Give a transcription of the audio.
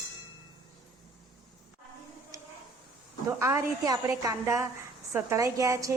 તો આ રીતે આપણે કાંદા સતળાઈ ગયા છે.